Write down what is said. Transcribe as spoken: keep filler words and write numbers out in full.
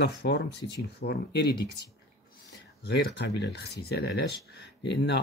La forme, c'est une forme irréductible، غير قابله للاختزال. علاش؟ لأن.